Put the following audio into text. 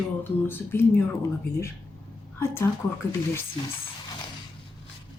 Olduğunuzu bilmiyor olabilir, hatta korkabilirsiniz.